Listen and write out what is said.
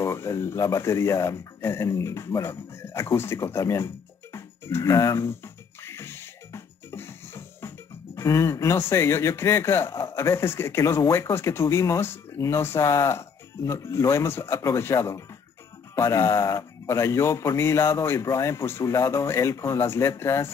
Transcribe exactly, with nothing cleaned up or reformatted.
el- la batería en, en, bueno, acústico también. Um, mm, no sé, yo, yo creo que a a veces que, que los huecos que tuvimos nos ha, no- lo hemos aprovechado para, para yo por mi lado y Brian por su lado, él con las letras.